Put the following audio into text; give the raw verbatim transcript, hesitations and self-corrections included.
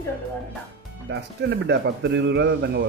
சொல்லுவாருடா. Dust என்ன பிட்டா, பத்து இருபது ரூபா தான் தங்க வரும்.